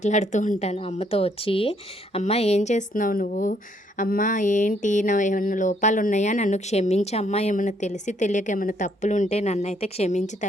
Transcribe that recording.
మాట్లాడుతూ ఉంటాను అమ్మతో వచ్చి. అమ్మ ఏం చేస్తున్నావు నువ్వు, అమ్మ ఏంటి నా ఏమన్నా లోపాలు ఉన్నాయా, నన్ను క్షమించు అమ్మ, ఏమన్నా తెలిసి తెలియక ఏమన్నా తప్పులు ఉంటే నన్ను అయితే క్షమించు.